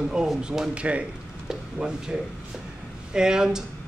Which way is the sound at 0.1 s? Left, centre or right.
Centre.